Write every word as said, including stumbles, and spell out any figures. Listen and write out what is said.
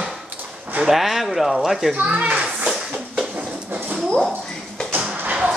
Của đá, của đồ quá chừng.